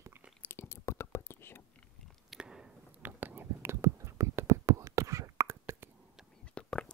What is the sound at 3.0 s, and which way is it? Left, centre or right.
Whispering, right.